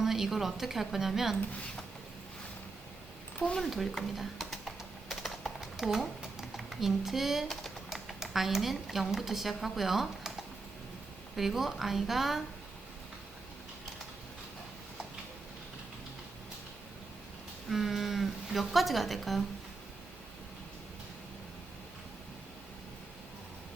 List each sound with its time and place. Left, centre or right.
0.0 s a woman's voice: centre
3.4 s speech: centre
3.7 s typing: centre
6.4 s speech: centre
11.3 s a woman's voice: centre
17.7 s a woman's voice: centre